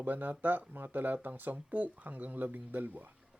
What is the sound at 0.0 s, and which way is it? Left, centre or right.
Speech, right.